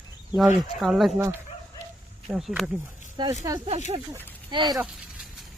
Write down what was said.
जाऊ दे, काढलायच ना. अशी कटिंग. चल चल चल चल चल. हे रो.